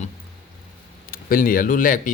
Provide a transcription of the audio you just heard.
เป็นเหรียญรุ่นแรกปี